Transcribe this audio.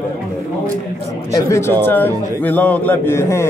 Adventure time, we long clap your hands.